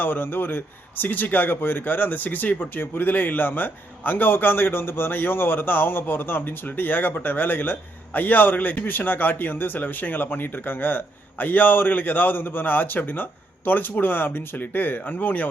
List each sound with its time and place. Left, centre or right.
0.0 s a man's voice: left